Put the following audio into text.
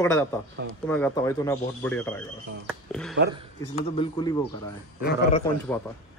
पकड़ा जाता तो मैं कहता भाई तूने बहुत बढ़िया ट्राई करा। पर इसने तो बिल्कुल ही वो करा है। यहाँ पर कौन छुपाता।